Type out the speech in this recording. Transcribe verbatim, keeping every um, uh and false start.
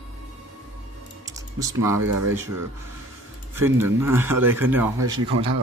Müssten mal wieder welche finden. Oder ihr könnt ja auch welche in die Kommentare.